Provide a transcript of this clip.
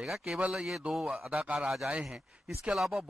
केवल ये दो अदाकार आज आए हैं, इसके अलावा।